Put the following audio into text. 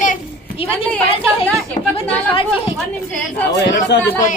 ಇವತ್ತಿನ ಪಾರ್ಟಿ ಹೇಗಿತ್ತು? ಇವತ್ತಿನ ಪಾರ್ಟಿ ಹೇಗಿತ್ತು? ನಾವು 2024.